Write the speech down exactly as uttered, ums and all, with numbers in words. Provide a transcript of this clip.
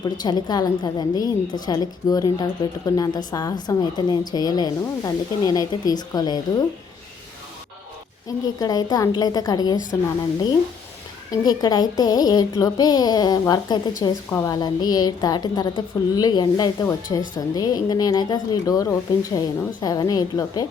ఇప్పుడు చలికాలం కదండి, ఇంత చలికి గోరింటాకు పెట్టుకునేంత సాహసం అయితే నేను చేయలేను. అందుకే నేనైతే తీసుకోలేదు. ఇంక ఇక్కడైతే అంట్లయితే కడిగేస్తున్నానండి. ఇంక ఇక్కడైతే ఎయిట్ లోపే వర్క్ అయితే చేసుకోవాలండి. ఎయిట్ దాటిన తర్వాత ఫుల్ ఎండ అయితే వచ్చేస్తుంది. ఇంక నేనైతే అసలు ఈ డోర్ ఓపెన్ చేయను సెవెన్ ఎయిట్ లోపే.